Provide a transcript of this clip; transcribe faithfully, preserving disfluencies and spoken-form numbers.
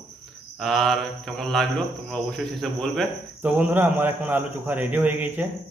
আর কেমন লাগলো তোমরা অবশ্যই শেষে বলবে। তো বন্ধুরা, আমার এখন আলু চোখা রেডি হয়ে গিয়েছে।